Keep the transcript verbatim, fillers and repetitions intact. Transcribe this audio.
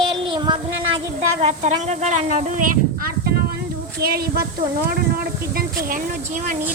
ಮಗ್ನನಾಗಿದ್ದಾಗ ತರಂಗಗಳ ನಡುವೆ ಆರ್ತನಾದವೊಂದು ಕೇಳಿ ಬಂತು. ನೋಡು ನೋಡುತ್ತಿದ್ದಂತೆ ಹೆಣ್ಣು ಜೀವ.